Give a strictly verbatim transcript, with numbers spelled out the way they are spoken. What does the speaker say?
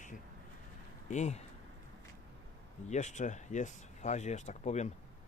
I jeszcze jest w fazie, że tak powiem,